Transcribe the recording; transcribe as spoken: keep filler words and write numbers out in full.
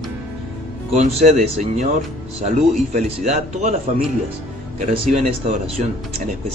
Concede, Señor, salud y felicidad a todas las familias que reciben esta oración, en especial.